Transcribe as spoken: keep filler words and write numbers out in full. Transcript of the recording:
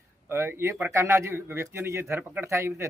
અ, એ પ્રકારના જે વ્યક્તિઓની જે ધરપકડ થાય એ રીતે.